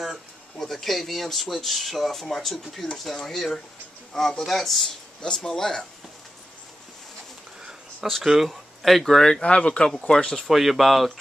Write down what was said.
With a KVM switch for my two computers down here. But that's my lab. That's cool. Hey Greg, I have a couple questions for you about